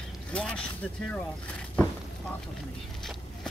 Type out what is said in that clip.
Wash the tear off off of me.